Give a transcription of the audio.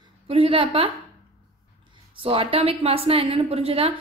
புரிஞ்சுதாப்பா? So atomic மாஸ்னா என்னன்னு புரிஞ்சுதா?